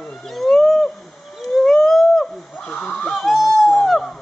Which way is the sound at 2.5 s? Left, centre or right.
Centre.